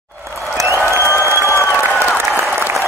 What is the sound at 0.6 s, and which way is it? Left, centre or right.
Applause, right.